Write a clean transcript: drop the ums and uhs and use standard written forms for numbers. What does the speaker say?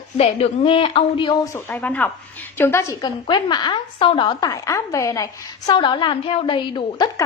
Để được nghe audio sổ tay văn học. Chúng ta chỉ cần quét mã, sau đó tải app về này, sau đó làm theo đầy đủ tất cả.